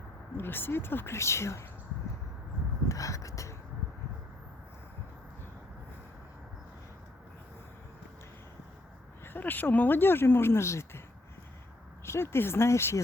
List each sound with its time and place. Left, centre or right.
0.3 s speech: left
2.9 s a sound: left
9.2 s speech: left
12.0 s speech: left